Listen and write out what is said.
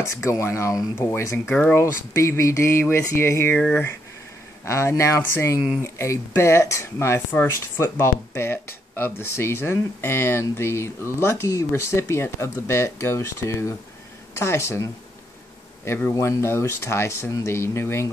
What's going on, boys and girls? BVD with you here, announcing a bet, my first football bet of the season, and the lucky recipient of the bet goes to Tyson. Everyone knows Tyson, the New